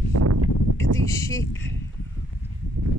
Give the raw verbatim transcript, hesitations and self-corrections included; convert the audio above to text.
Look at these sheep.